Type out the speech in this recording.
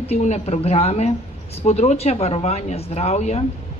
Preventivne programe s področja varovanja zdravja.